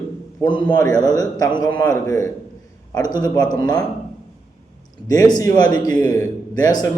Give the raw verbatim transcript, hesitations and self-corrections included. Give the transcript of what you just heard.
பொன் மாதிரி, அதாவது தங்கமாக இருக்குது. அடுத்தது பார்த்தோம்னா தேசியவாதிக்கு தேசமே.